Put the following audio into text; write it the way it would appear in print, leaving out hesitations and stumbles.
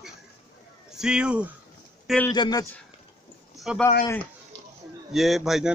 See you till Jannat, bye bye. ये भाईजान।